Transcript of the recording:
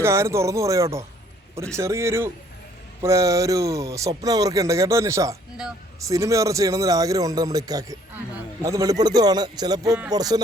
കാര്യം തുറന്നു പറയാം കേട്ടോ. ഒരു ചെറിയൊരു ഒരു സ്വപ്നം അവർക്കുണ്ട് കേട്ടോ നിഷ. സിനിമ അവർ ചെയ്യണമെന്നൊരു ആഗ്രഹമുണ്ട് നമ്മുടെ ഇക്കാക്ക്. അത് വെളിപ്പെടുത്തുവാണ്. ചിലപ്പോൾ കുറച്ച്.